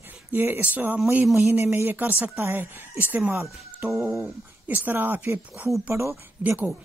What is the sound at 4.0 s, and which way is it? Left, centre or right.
Speech, right.